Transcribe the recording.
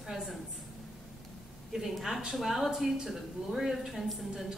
Presence, giving actuality to the glory of transcendental.